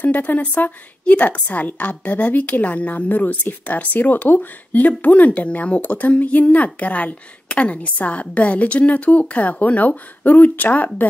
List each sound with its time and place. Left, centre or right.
0.0 s a woman's voice: left